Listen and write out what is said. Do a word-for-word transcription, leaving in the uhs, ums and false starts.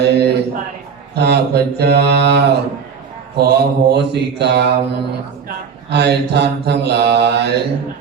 ข้าพเจ้า ขอโหสิกรรม ให้ท่านทั้งหลาย